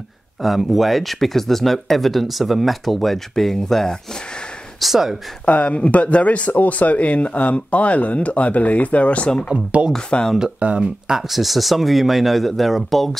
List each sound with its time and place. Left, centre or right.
0.4 s speech: centre
4.7 s speech: centre
5.4 s speech: left
9.5 s speech: right
9.9 s speech: left
10.8 s speech: centre